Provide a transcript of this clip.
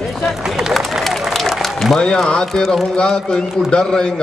मैं यहां आते रहूंगा तो इनको डर रहेगा।